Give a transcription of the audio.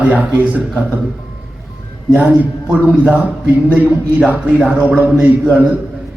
ആ കേസ് എടുക്കാത്തത്? ഞാൻ ഇപ്പോഴും ഇതാ പിന്നെയും ഈ രാത്രിയിൽ ആരോപണം ഉന്നയിക്കുകയാണ്.